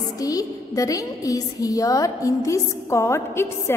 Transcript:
The ring is here in this court itself.